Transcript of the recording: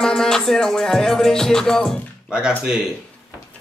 My mindset on however this shit go. Like I said,